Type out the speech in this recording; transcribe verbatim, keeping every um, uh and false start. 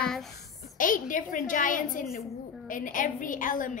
Eight different giants in the, in every element.